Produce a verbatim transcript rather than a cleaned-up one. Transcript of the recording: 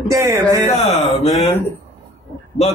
Damn, man. Nah, man.